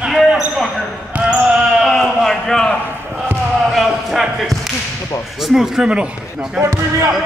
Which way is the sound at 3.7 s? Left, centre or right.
Centre.